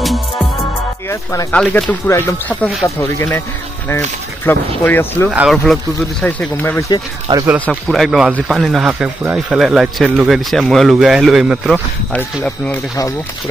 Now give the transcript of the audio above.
মানে কালিকাটো পূৰা একদম চাটা চাটা ধৰি কেনে মানে ভ্লগ কৰি আছিলোঁ। আগৰ ভ্লগটো যদি চাইছে গমেই পাইছে। আৰু ইফালে চাওক, পূৰা একদম আজি পানী নহাকৈ পূৰা ইফালে লাইট চাইট লগাই দিছে। মই লগাই আহিলোঁ এইমাত্ৰ। আৰু ইফালে আপোনালোকে দেখা পাব।